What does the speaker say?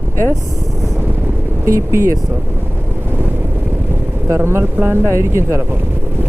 STPS thermal plant ആയിരിക്കും ചിലപ്പോൾ.